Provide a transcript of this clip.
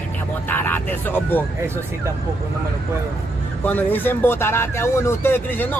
Que botarate sos vos. Eso sí tampoco no me lo puedo. Cuando le dicen botarate a uno, ustedes que dicen, no,